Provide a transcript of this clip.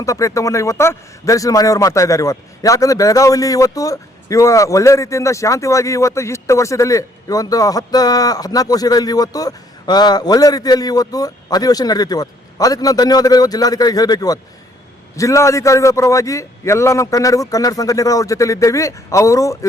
ಪ್ರಯತ್ನವನ್ನು ಇವತ್ತು ಧೈರ್ಯಶೀಲ ಮಾನೆಯವರು ಮಾಡ್ತಾ ಇದ್ದಾರೆ ಇವತ್ತು. ಯಾಕಂದ್ರೆ ಬೆಳಗಾವಿಯಲ್ಲಿ ಇವತ್ತು ಒಳ್ಳೆ ರೀತಿಯಿಂದ ಶಾಂತಿವಾಗಿ ಇವತ್ತು ಇಷ್ಟು ವರ್ಷದಲ್ಲಿ, ಈ ಒಂದು 10-14 ವರ್ಷಗಳಲ್ಲಿ ಇವತ್ತು ಒಳ್ಳೆ ರೀತಿಯಲ್ಲಿ ಇವತ್ತು ಅಧಿವೇಶನ ನಡೆದೈತಿ ಇವತ್ತು. ಅದಕ್ಕೆ ನಾನು ಧನ್ಯವಾದಗಳು ಇವತ್ತು ಜಿಲ್ಲಾಧಿಕಾರಿಗೆ ಹೇಳಬೇಕು. ಇವತ್ತು ಜಿಲ್ಲಾಧಿಕಾರಿಗಳ ಪರವಾಗಿ ಎಲ್ಲ ನಮ್ಮ ಕನ್ನಡ ಸಂಘಟನೆಗಳು ಅವ್ರ ಜೊತೆಲಿ ಇದ್ದೇವೆ. ಅವರು.